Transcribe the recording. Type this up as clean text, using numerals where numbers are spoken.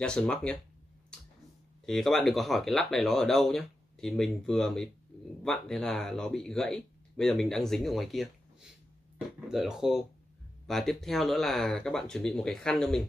Yashin Mark nhé. Thì các bạn đừng có hỏi cái lắp này nó ở đâu nhé. Thì mình vừa mới vặn thế là nó bị gãy. Bây giờ mình đang dính ở ngoài kia, đợi nó khô. Và tiếp theo nữa là các bạn chuẩn bị một cái khăn cho mình.